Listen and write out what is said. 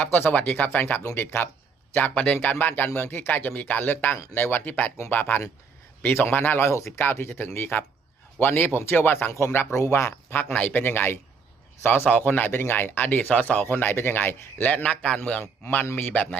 ครับก็สวัสดีครับแฟนคลับลุงดิดครับ จากประเด็นการบ้านการเมืองที่ใกล้จะมีการเลือกตั้งในวันที่ 8 กุมภาพันธ์ ปี 2569 ที่จะถึงนี้ครับ วันนี้ผมเชื่อว่าสังคมรับรู้ว่าพรรคไหนเป็นยังไง สสคนไหนเป็นยังไง อดีตสสคนไหนเป็นยังไง และนักการเมืองมันมีแบบไหน